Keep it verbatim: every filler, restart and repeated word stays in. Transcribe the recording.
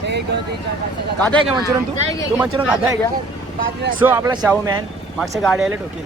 खाता है क्या मंचुरियन तू? तू मंचुरियन खाता है क्या? सो आपला शाहू मॅन मागच्या गाडी आले ठोकील.